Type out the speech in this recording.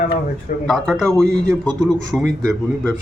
টাকাটা ওই যে ভদ্রলোক সুমিত দেব, উনি ব্যবসা।